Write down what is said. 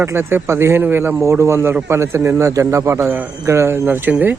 అట్లయితే 15,300 రూపాయలు అయితే నిన్న జెండా పాట నడిచింది.